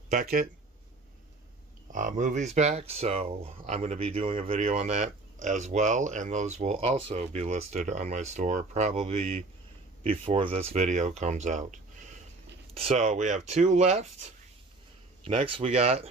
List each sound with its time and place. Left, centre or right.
0.1 s speech: right
1.9 s speech: right
15.2 s speech: centre